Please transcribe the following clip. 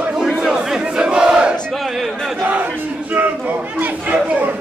Šta je, znači?